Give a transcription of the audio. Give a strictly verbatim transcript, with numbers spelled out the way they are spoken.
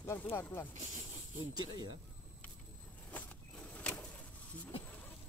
Pelan, pelan, pelan. Luncit aja.